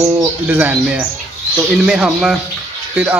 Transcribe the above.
वो डिज़ाइन में है। तो इनमें हम फिर।